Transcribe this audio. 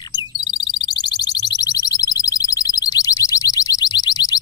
(no speech)